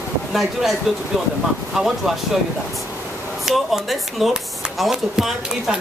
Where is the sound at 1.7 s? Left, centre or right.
Centre.